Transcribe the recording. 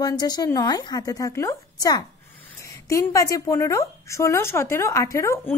49-এ 9, হাতে থাকলো 4। 3 5-এ 15, 16, 17, 18,